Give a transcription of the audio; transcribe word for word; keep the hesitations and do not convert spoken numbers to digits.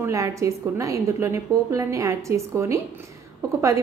Add చేసుకున్న. ఇందులోనే పోపులన్నీ add చేసుకొని ఒక పది.